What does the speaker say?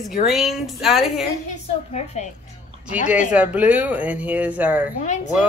Greens out of here. It's so perfect. GJ's are blue and his are 1, 2,